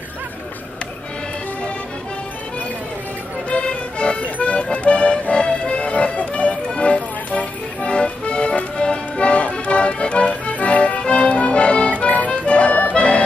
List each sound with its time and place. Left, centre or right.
3.4 s music: left